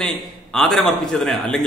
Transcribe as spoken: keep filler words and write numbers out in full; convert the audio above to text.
ആദരമർപ്പിച്ചതിന് അല്ലെങ്കിൽ